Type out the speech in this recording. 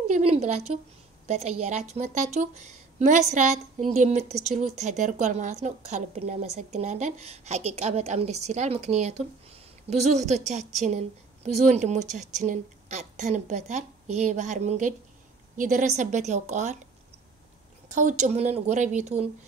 እንደምንም ብላችሁ በጠየራችሁ መታችሁ መስራት እንደምትችሉ ተደርጓል ማለት ነው። ከልብ እናመሰግናለን። ሀቂቃ በጣም ደስ ይላል። ምክንያቱም ብዙ እህቶቻችንን ብዙ ወንድሞቻችንን አጥተንበታል። ይሄ የባህር መንገድ የደረሰበት ያውቀዋል። ከውጭም ሆነን ጎረቤቱን።